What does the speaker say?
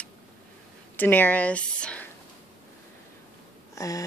Daenerys.